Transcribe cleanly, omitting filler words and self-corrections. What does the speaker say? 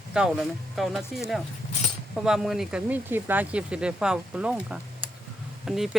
9แล้วไหม9 นาทีแล้ว เพราะว่ามื้อนี้ก็มีคลิปหลายคลิปสิได้ฟ้าวไปลงค่ะ อันนี้เป็น